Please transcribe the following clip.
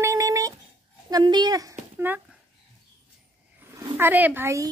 नहीं नहीं नहीं, गंदी है ना। अरे भाई।